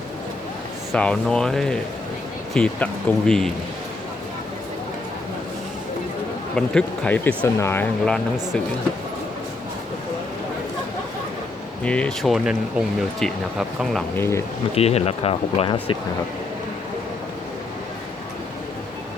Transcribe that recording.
สาวน้อย คีตกวี บันทึกไขปริศนาแห่งร้านหนังสือ นี่โชเนนองเมียวจินะครับ ข้างหลังนี่เมื่อกี้เห็นราคา 650 นะครับ